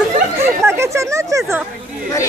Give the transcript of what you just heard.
Ma che ci hanno acceso?